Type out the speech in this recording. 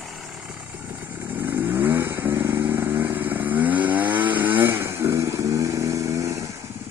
(no speech)